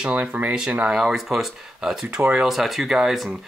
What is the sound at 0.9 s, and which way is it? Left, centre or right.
Speech, centre.